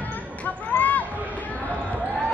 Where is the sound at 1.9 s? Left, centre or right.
Right.